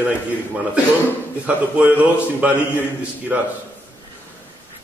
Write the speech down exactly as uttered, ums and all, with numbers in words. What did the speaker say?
Ένα κήρυγμα αυτό και θα το πω εδώ στην πανήγυρη της κυράς.